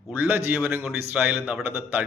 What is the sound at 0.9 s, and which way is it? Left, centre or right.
A man's voice, right.